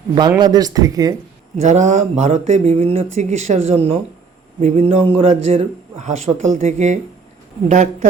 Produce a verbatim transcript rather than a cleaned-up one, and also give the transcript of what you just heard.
বাংলাদেশ থেকে যারা ভারতে বিভিন্ন চিকিৎসার জন্য বিভিন্ন অঙ্গরাজ্যের হাসপাতাল থেকে ডাক্তার।